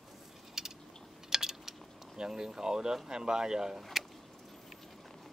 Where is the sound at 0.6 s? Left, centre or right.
Centre.